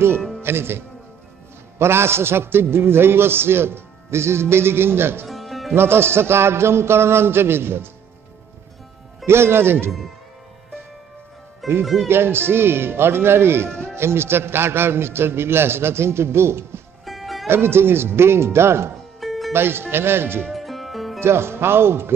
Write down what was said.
Do anything. Parasya Shakti vividhaiva sriyate. This is Vedic injunction. Natasya karyam karanancha vidyate. He has nothing to do. If we can see ordinary, a Mr. Tata or Mr. Birla has nothing to do. Everything is being done by his energy. So how